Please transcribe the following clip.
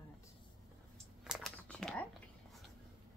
Let's check.